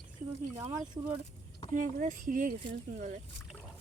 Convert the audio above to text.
সুরো ছিল আমার সুরোর ছিঁড়ে গেছে নতুন বলে।